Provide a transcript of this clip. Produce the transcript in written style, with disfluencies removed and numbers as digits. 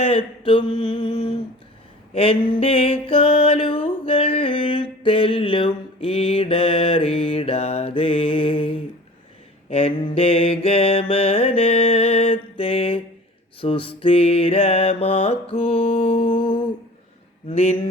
നടത്തും. എന്റെ കാലുകൾ തെല്ലും ഇടറിടാതെ എന്റെ ഗമനത്തെ സുസ്ഥിരമാക്കൂ. നിൻ.